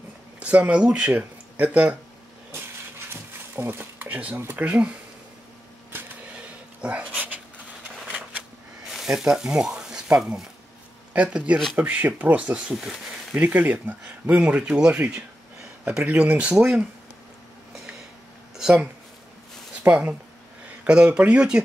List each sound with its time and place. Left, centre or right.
0.4 s speech: centre
2.5 s a sound: right
4.1 s speech: centre
6.3 s a sound: centre
8.9 s speech: centre
12.7 s speech: centre
13.3 s speech: right
18.6 s a sound: centre
19.9 s speech: right